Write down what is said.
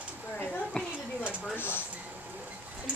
I feel like we need to do like bird lessons with you.